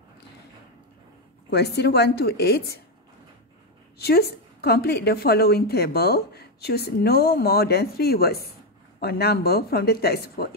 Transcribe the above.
Question 1 to 8. Choose, complete the following table. Choose no more than 3 words or number from the text for